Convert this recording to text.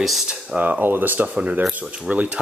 All of the stuff under there, so it's really tight.